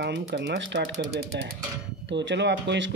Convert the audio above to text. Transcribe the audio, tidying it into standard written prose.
काम करना स्टार्ट कर देता है। तो चलो आपको इसको।